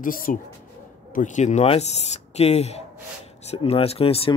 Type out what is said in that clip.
Do Sul, porque nós conhecemos.